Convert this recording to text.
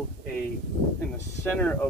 In the center of